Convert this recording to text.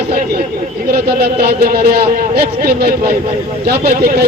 इंग्रजांना त्रास देणाऱ्या x criminal tribe, ज्यापैकी काही.